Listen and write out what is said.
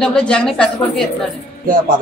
డబ్బులు జగనే పెద్ద కొడుకే ఇస్తున్నాడు.